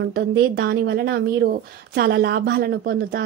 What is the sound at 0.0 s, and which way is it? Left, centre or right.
Speech, right.